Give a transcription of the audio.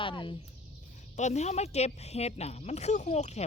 ตอนที่เฮามาเก็บเห็ดน่ะ มันคือฮกแท้